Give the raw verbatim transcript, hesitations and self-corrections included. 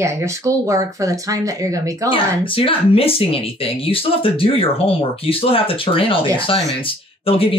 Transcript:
Yeah, your schoolwork for the time that you're gonna be gone. Yeah, so you're not missing anything. You still have to do your homework. You still have to turn in all the Yes. assignments. They'll give you